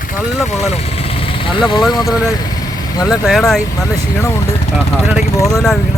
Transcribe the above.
നല്ല പൊള്ളലുണ്ട്. നല്ല പൊള്ളൽ മാത്രമല്ല, നല്ല ടയർഡായി, നല്ല ക്ഷീണമുണ്ട്. ഇതിനിടയ്ക്ക് ബോധമില്ലാ വീണ്.